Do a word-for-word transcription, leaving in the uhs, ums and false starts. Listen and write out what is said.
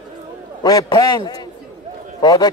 Repent, for the